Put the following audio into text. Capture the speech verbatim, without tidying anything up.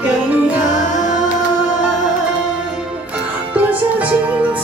更改。多少情。